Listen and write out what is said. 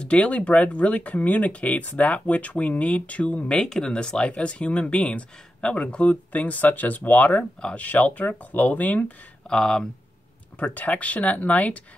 Daily bread really communicates that which we need to make it in this life as human beings. That would include things such as water, shelter, clothing, protection at night.